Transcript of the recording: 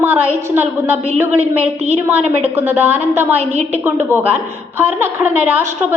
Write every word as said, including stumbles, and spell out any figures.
അയച്ചു നൽകുന്ന ബില്ലുകളിന്മേൽ തീരുമാനമെടുക്കുന്നത് അനന്തമായി നീട്ടിക്കൊണ്ടുപോകാൻ ഭരണഘടന രാഷ്ട്രപതി.